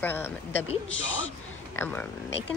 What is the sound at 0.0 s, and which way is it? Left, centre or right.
Speech, centre.